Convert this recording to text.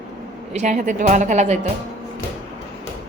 ঈশানের সাথে একটু ভালো খেলা যাইতো।